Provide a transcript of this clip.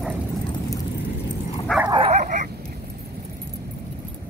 (no speech)